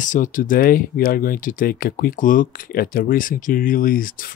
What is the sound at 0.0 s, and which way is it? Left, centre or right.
Speech, left.